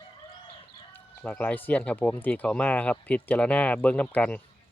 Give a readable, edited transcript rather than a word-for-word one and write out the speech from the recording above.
หลากหลายเซียนครับผมที่เขามาครับพิจารณาเบิ่งน้ำกัน